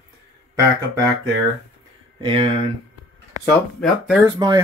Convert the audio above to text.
Backup back there. And so, yep, there's my